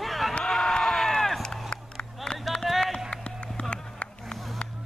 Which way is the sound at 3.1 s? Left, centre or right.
Left.